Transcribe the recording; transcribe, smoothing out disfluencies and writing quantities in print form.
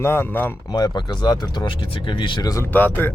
Вона нам має показати трошки цікавіші результати.